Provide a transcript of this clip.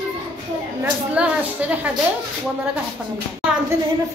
نازله هشتري حاجات وأنا راجعه افرجها. عندنا هنا.